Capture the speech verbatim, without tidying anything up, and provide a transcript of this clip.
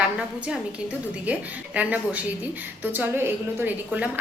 রান্না বুঝে আমি কিন্তু দুদিকে রান্না বসিয়ে দিই। তো চলো এগুলো তো রেডি করলাম।